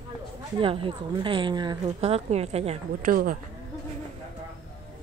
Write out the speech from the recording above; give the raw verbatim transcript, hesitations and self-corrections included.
Giờ thì cũng đang thưa thớt nha cả nhà, buổi trưa.